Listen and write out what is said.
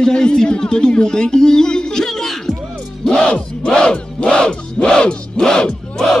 Seja recíproco, todo mundo, hein? Chega! Uou, uou, uou, uou, uou.